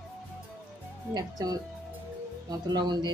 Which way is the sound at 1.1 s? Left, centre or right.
Centre.